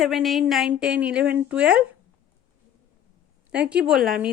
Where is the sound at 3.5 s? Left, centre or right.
Centre.